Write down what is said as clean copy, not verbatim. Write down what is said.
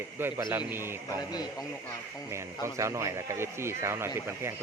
ด้วยบารมีของ บารมีของนกของ แมนของสาวน้อยแล้วก็ FC สาวน้อยเพชรบ้านแพง